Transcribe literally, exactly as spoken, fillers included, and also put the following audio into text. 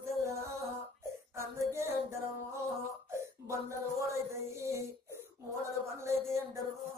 అందుకే అంటారు బండలు ఓడైతాయి, ఓడలు బండ్లైతాయి అంటారు.